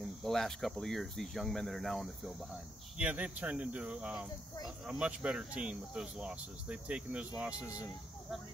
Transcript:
In the last couple of years, these young men that are now on the field behind us. Yeah, they've turned into a much better team with those losses. They've taken those losses and